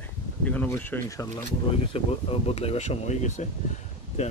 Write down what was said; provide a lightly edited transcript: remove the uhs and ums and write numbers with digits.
এখন অবশ্য ইনশাল্লাহ বড় হয়ে গেছে, বদলাইবার সময় হয়ে গেছে।